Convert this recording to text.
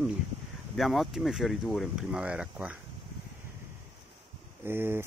Abbiamo ottime fioriture in primavera qua. E